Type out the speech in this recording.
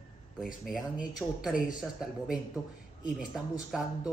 Pues me han hecho tres hasta el momento y me están buscando.